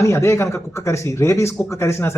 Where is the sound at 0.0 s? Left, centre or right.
Left.